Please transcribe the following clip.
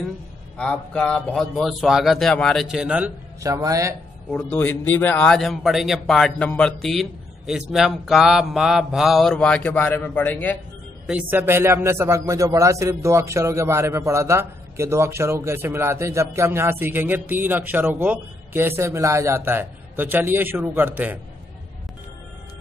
आपका बहुत बहुत स्वागत है हमारे चैनल समय उर्दू हिंदी में। आज हम पढ़ेंगे पार्ट नंबर 3। इसमें हम का, मा, भा और वा के बारे में पढ़ेंगे। तो इससे पहले हमने सबक में जो पढ़ा सिर्फ दो अक्षरों के बारे में पढ़ा था कि दो अक्षरों को कैसे मिलाते हैं, जबकि हम यहाँ सीखेंगे तीन अक्षरों को कैसे मिलाया जाता है। तो चलिए शुरू करते हैं।